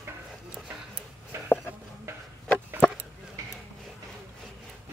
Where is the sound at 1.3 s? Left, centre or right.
Right.